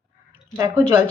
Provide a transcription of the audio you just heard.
দেখো জল।